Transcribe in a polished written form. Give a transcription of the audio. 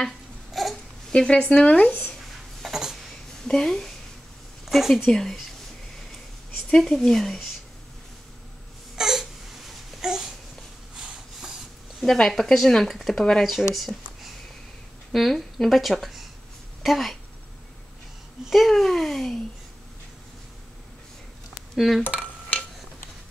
Ты проснулась? Да? Что ты делаешь? Что ты делаешь? Давай, покажи нам, как ты поворачиваешься. На бочок. Давай. Давай. Ну.